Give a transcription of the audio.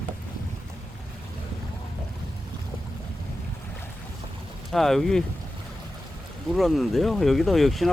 자, 여기 물었는데요. 여기도 역시나.